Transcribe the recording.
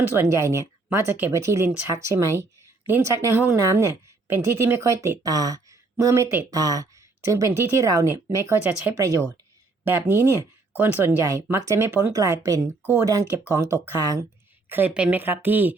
ส่วนใหญ่เนี่ยมักจะเก็บไว้ที่ลิ้นชักใช่ไหม ลิ้นชักในห้องน้ำเนี่ยเป็นที่ที่ไม่ค่อยเตะตา เมื่อไม่เตะตา จึงเป็นที่ที่เราเนี่ยไม่ค่อยจะใช้ประโยชน์ แบบนี้เนี่ยคนส่วนใหญ่มักจะไม่พ้นกลายเป็นโกดังเก็บของตกค้าง เคยเป็นไหมครับที่